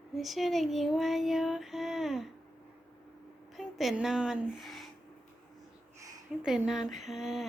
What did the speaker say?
หนูชื่อเด็กหญิงวายโยค่ะ เพิ่งตื่นนอน เพิ่งตื่นนอนค่ะ